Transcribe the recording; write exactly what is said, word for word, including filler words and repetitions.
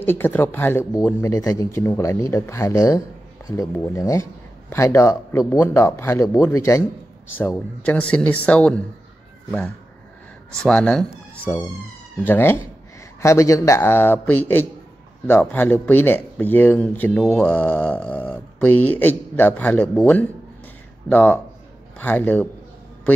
X ខិតទៅផាយលើបួនមានន័យថាយើងជំនួសកន្លែងនេះដោយផាយលើផាយលើបួនអញ្ចឹងណាផាយដកលើបួនដកផាយលើបួនវាចេញសូន្យអញ្ចឹង sin នេះសូន្យបាទស្មើនឹងសូន្យអញ្ចឹងណាហើយបើយើងដាក់ ពីរ x ដកផាយលើពីរនេះបើយើងជំនួស ពីរ x ដល់ផាយលើបួនដកផាយលើ